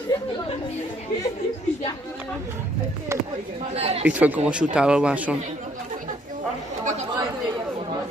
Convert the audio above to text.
Itt vagyunk a vasútállomáson.